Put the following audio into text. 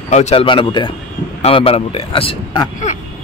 ହଉ ଚାଲ, ବାଣ ଫୁଟେଇବା, ଆମେ ବାଣ ଫୁଟେଇବା, ଆସ।